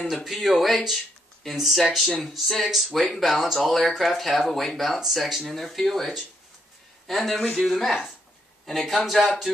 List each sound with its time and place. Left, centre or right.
0.1 s speech: centre